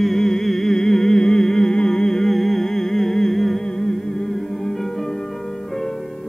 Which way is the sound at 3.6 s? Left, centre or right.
Left.